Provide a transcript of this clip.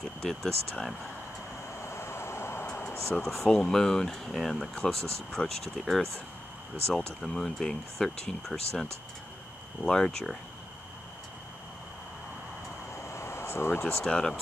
It did this time. So the full moon and the closest approach to the Earth result in the moon being 13% larger. So we're just out.